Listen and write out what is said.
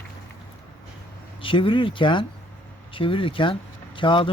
Çevirirken kağıdın.